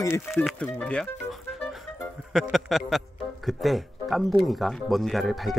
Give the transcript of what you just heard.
반려동물이야? 그때 깜봉이가 뭔가를 발견.